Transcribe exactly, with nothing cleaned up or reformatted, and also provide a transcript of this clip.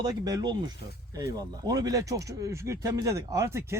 Belli olmuştu. Eyvallah. Onu bile çok şükür temizledik. Artık.